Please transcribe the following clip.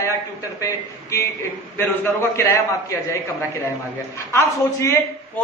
आया ट्विटर पे कि बेरोजगारों का किराया माफ किया जाए, कमरा किराया माफ किया। आप सोचिए,